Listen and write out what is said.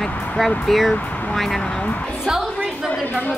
Grab a beer, wine, I don't know. Celebrate that they're done with.